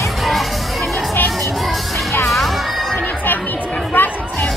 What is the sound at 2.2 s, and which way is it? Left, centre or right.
Music, centre.